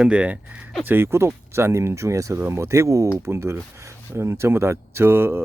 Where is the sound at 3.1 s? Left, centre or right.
Right.